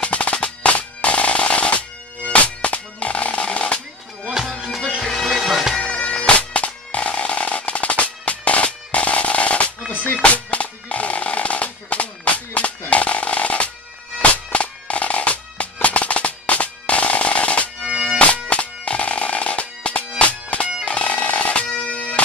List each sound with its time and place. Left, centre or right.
0.0 s percussion: left
4.2 s music: centre
5.0 s bagpipes: centre
5.8 s bagpipes: left
10.3 s music: left
12.9 s drum: left
14.3 s music: left
17.8 s bagpipes: centre
18.1 s music: left